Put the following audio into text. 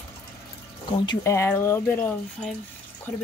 Going to add a little bit of, I have quite a bit.